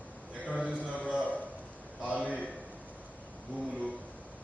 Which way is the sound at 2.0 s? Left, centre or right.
Right.